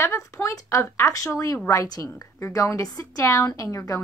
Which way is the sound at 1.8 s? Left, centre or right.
Left.